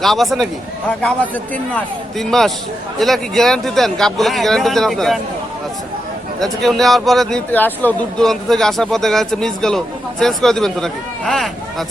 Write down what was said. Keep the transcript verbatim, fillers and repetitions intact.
গাব আছে নাকি? হ্যাঁ, গাব আছে তিন মাস। তিন মাস। এটা কি গ্যারান্টি দেন? গাবগুলো কি গ্যারান্টি দেন আপনারা? আচ্ছা আচ্ছা, কেউ নেওয়ার পরে নিতে আসলো দূর দূরান্ত থেকে, আসার পর দেখা যাচ্ছে মিস গেল, চেঞ্জ করে দিবেন তো নাকি? হ্যাঁ। আচ্ছা।